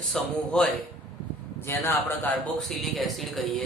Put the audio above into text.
સમૂહ હોય, જેના આપણે કાર્બોક્સિલિક એસિડ કહીએ.